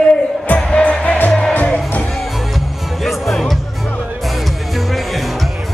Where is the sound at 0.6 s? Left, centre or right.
Centre.